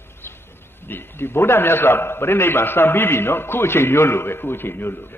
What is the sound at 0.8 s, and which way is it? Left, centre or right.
A man's voice, left.